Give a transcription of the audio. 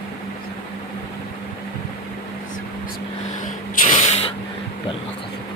(no speech)